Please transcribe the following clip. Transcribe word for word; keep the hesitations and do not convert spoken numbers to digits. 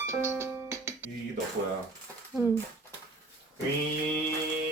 이게 너 거야. 응. 위.